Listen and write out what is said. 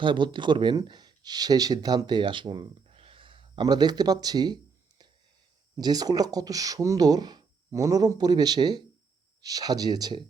ভর্তি করবেন সেই সিদ্ধান্তে আসুন। আমরা দেখতে পাচ্ছি যে স্কুলটা কত সুন্দর মনোরম পরিবেশে সাজিয়েছে।